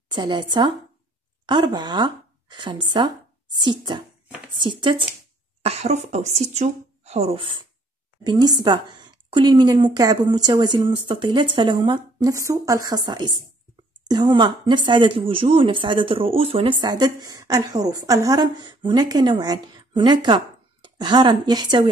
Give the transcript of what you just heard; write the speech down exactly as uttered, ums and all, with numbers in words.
ثلاثة، أربعة، خمسة، ستة، ستة أحرف أو ست حروف. بالنسبة كل من المكعب ومتوازي المستطيلات فلهما نفس الخصائص، لهما نفس عدد الوجوه، نفس عدد الرؤوس، ونفس عدد الحروف. الهرم هناك نوعان، هناك هرم يحتوي.